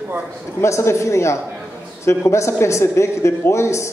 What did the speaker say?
Você começa a definir. Você começa a perceber que depois.